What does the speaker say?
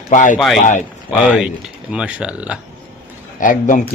Pint, pint, pint, মাশাআল্লাহ। একদম।